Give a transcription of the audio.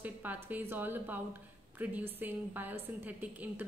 Pathway is all about producing biosynthetic